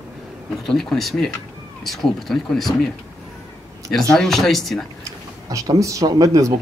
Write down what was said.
Nego to niko ne smije. Iz kluba, to niko ne smije. Jer znaju šta je istina. A šta misliš, Almedine, zbog